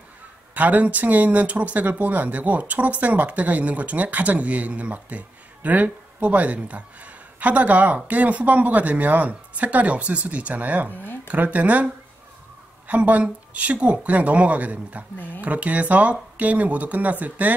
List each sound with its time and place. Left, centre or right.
0.6 s speech: right